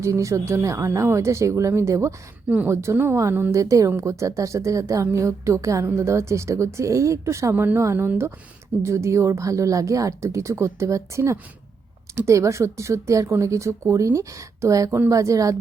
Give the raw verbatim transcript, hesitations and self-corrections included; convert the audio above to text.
জিনিস ওর জন্য আনা হয়েছে, সেগুলো আমি দেবো। ওর জন্য ও আনন্দেতে এরম করছে, আর তার সাথে সাথে আমিও একটু ওকে আনন্দ দেওয়ার চেষ্টা করছি। এই একটু সামান্য আনন্দ যদি ওর ভালো লাগে, আর তো কিছু করতে পারছি না। তো এবার সত্যি সত্যি আর কোনো কিছু করিনি। তো এখন বাজে রাত।